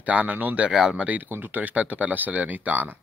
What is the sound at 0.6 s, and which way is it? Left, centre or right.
Speech, centre.